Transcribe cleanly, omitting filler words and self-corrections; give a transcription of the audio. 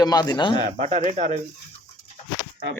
মাদি না? হ্যাঁ, বাটা রেট আর।